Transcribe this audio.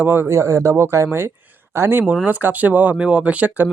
दबाव कायम आहे आणि म्हणूनच कापसे भाव हमी भावापेक्षा कमी.